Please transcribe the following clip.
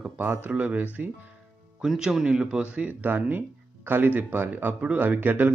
ఒక పాత్రలో వేసి కొంచెం నీళ్లు పోసి దాన్ని కలితిప్పాలి. అప్పుడు అవి గడ్డలు.